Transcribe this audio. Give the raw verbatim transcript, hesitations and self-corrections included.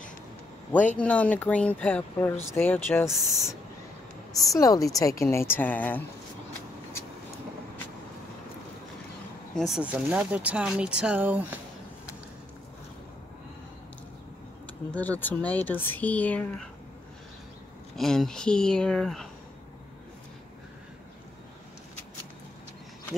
Waiting on the green peppers. They're just slowly taking their time. This is another tomato. Little tomatoes here and here.